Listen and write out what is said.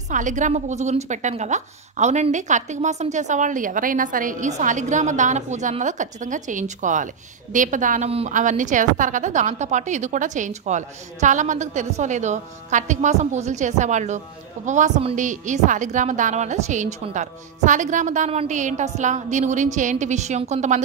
శాలిగ్రామ పూజ గురించి పెట్టాను కదా. అవునండి, కార్తీక మాసం చేసేవాళ్ళు ఎవరైనా సరే ఈ శాలిగ్రామ దాన పూజ అన్నది ఖచ్చితంగా చేయించుకోవాలి. దీపదానం అవన్నీ చేస్తారు కదా, దాంతోపాటు ఇది కూడా చేయించుకోవాలి. చాలామందికి తెలుసో లేదో, కార్తీక మాసం పూజలు చేసేవాళ్ళు ఉపవాసం ఉండి ఈ శాలిగ్రామ దానం అనేది చేయించుకుంటారు. శాలిగ్రామ దానం అంటే ఏంటి అసలు, దీని గురించి ఏంటి విషయం కొంతమంది